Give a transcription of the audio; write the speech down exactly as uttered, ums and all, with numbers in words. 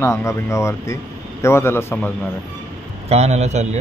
ना अंगाबिंगावरती, तेव्हा त्याला समजणार आहे. काय आणायला चालली?